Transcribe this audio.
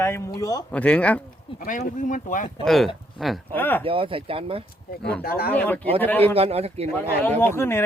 หมูยอ มาถึงอ่ะ เอาไปมันคือมันตัว เออ เดี๋ยวเอาใส่จานมา เอาสักกินก่อน เอาสักกินก่อน เอาหม้อขึ้นนี่